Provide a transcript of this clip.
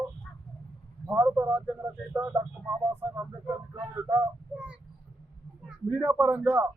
భారత రాజ్యాంగ రచయిత డాక్టర్ బాబాసాహెబ్ అంబేద్కర్ విగ్రహం ఎదుట మీడియా పరంగా.